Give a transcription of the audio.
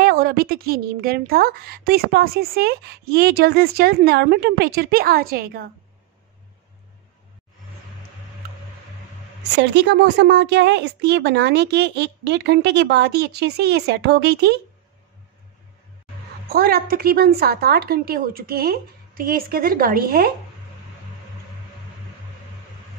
और अभी तक ये नीम गर्म था, तो इस प्रोसेस से ये जल्द से जल्द नॉर्मल टेम्परेचर पे आ जाएगा। सर्दी का मौसम आ गया है, इसलिए बनाने के 1-1.5 घंटे के बाद ही अच्छे से ये सेट हो गई थी। और अब तकरीबन 7-8 घंटे हो चुके हैं, तो ये इस कदर गाढ़ी है।